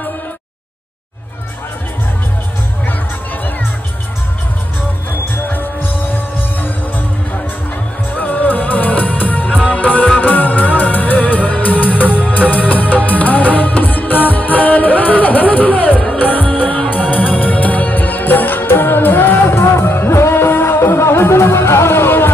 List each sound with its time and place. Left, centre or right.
5.3 s music: left
8.2 s music: left